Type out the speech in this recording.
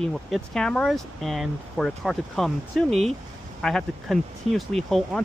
With its cameras, and for the car to come to me, I have to continuously hold on.